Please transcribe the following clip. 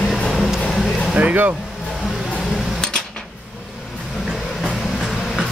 There you go.